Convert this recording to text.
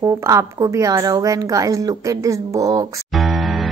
Hope आपको भी आ रहा होगा। And guys, look at this box.